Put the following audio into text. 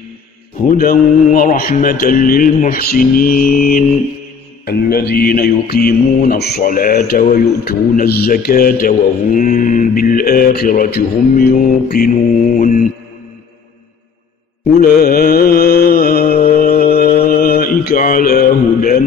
هدى ورحمة للمحسنين. الذين يقيمون الصلاة ويؤتون الزكاة وهم بالآخرة هم يوقنون. أولئك على هدى.